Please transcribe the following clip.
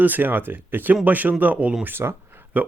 Seyahati Ekim başında olmuşsa ve